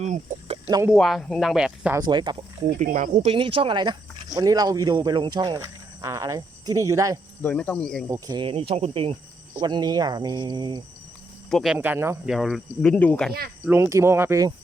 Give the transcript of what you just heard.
น้องบัวนางแบบสาวสวยกับครูปิงมาครูปิงนี่ช่องอะไรนะวันนี้เราเอาวิดีโอไปลงช่องอะไร ที่นี่อยู่ได้ โดยไม่ต้องมีเอง โอเค นี่ช่องคุณปิง วันนี้มี โปรแกรมกันเนาะเดี๋ยวลุ้นดูกัน ลงกี่โมงอะปิง?